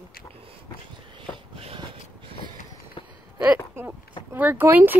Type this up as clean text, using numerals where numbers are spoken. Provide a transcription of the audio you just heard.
We're going to